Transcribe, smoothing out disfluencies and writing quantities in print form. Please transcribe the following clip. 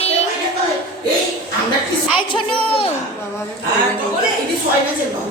এই ছোনু।